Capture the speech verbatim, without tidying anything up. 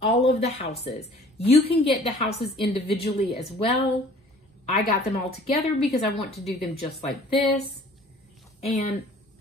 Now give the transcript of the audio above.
All of the houses. You can get the houses individually as well. I got them all together because I want to do them just like this. And